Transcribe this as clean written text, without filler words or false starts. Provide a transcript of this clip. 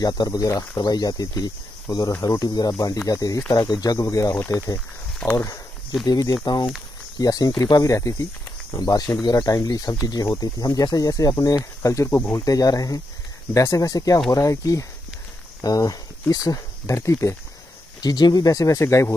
यात्रा वगैरह करवाई जाती थी, उधर रोटी वगैरह बांटी जाती थी, इस तरह के जग वगैरह होते थे और जो देवी देवताओं की असीम कृपा भी रहती थी, बारिशें वगैरह टाइमली सब चीज़ें होती थी। हम जैसे जैसे अपने कल्चर को भूलते जा रहे हैं, वैसे वैसे क्या हो रहा है कि इस धरती पे चीज़ें भी वैसे वैसे गायब हो।